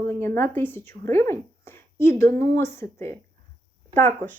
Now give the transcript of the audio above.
На 1000 гривень і доносити також.